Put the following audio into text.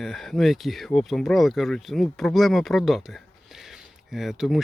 Ну, які оптом брали, кажуть, ну, проблема продати. Тому